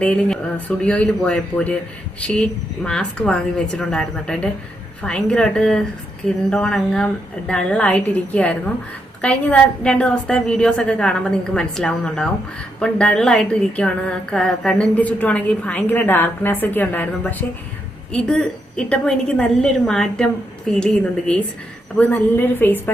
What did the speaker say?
ഇടയിൽ സ്റ്റുഡിയോയിൽ പോയപ്പോൾ ഒരു ഷീറ്റ് മാസ്ക് വാങ്ങി വെച്ചിട്ടുണ്ടായിരുന്നു കേട്ടോ. എന്റെ ഭയങ്കരമായിട്ട് സ്കിൻ ടോൺ അങ്ങ് ഡള്ളായിട്ടിരിക്കുകയായിരുന്നു. കഴിഞ്ഞ 2 ദിവസത്തെ വീഡിയോസൊക്കെ കാണുമ്പോൾ നിങ്ങൾക്ക് മനസ്സിലാവുന്നുണ്ടാവും. അപ്പം ഡള്ളായിട്ടിരിക്കുകയാണ്. കണ്ണിന്റെ ചുറ്റുമാണെങ്കിൽ ഭയങ്കര ഡാർക്ക്നെസ് ഒക്കെ ഉണ്ടായിരുന്നു. പക്ഷേ ഇത് ഇട്ടപ്പോൾ എനിക്ക് നല്ലൊരു മാറ്റം ഫീൽ ചെയ്യുന്നുണ്ട് ഗെയ്സ്. അപ്പോൾ നല്ലൊരു ഫേസ്.